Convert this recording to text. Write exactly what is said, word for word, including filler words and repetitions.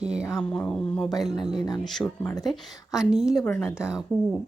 ಆ ಮೊಬೈಲ್ನಲ್ಲಿ ನಾನು ಶೂಟ್ ಮಾಡಿದೆ. ಆ ನೀಲವರ್ಣದ ಹೂವು.